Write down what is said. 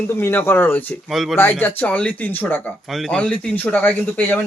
কিন্তু মিনা করা রয়েছে। প্রাইস যাচ্ছে অনলি 300 টাকা। অনলি 300 টাকায় কিন্তু পেয়ে যাবেন।